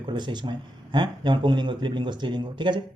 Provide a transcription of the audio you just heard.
করবে সেই সময়। হ্যাঁ, যেমন পুংলিঙ্গ, ক্লীবলিঙ্গ, স্ত্রীলিঙ্গ, ঠিক আছে।